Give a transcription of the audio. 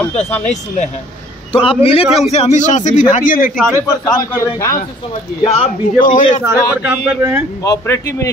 हम तो ऐसा नहीं सुने हैं। तो आप मिले थे उनसे, अमित शाह से विभागीय मीटिंग इशारे पर काम कर रहे हैं। ध्यान से समझिए। क्या आप बीजेपी के इशारे पर काम कर रहे हैं? कोऑपरेटिव।